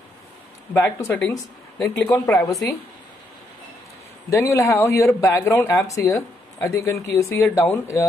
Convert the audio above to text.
Back to settings, then click on privacy. Then you'll have here background apps here. I think you can see here down.